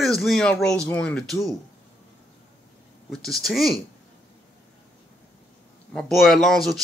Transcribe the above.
Is Leon Rose going to do with this team? My boy Allonzo